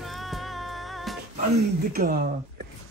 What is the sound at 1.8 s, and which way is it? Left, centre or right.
Speech, right.